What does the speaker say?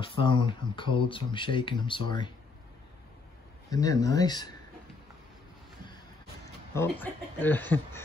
Phone. I'm cold, so I'm shaking. I'm sorry. Isn't that nice? Oh,